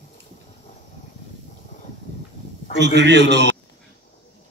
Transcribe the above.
Kru kerieu nu.